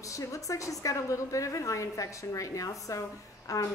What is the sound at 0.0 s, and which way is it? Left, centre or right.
A woman's voice, left.